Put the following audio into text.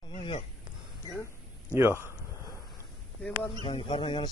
Yok. Yok. Ne var? Ben yukarıdan yanlış.